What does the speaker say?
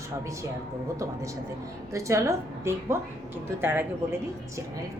সবই শেয়ার করব তোমাদের সাথে। তো চলো দেখবো, কিন্তু তার আগে বলে দিই, চ্যানেল।